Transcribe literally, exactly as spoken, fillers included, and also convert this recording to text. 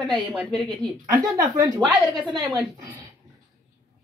Naye mwandipereketini. Anditenda friend. Waverekesa naye mwandi.